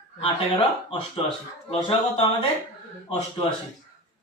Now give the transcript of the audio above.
8 11 88, লসাগু কত আমাদের? 88।